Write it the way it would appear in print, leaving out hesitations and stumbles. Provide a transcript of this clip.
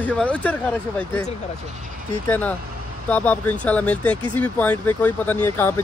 उचर खारा भाई के, ठीक है ना। तो अब आपको इंशाल्लाह मिलते हैं किसी भी पॉइंट पे, कोई पता नहीं है कहाँ पे।